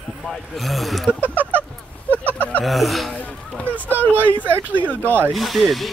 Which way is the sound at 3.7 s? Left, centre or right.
Right.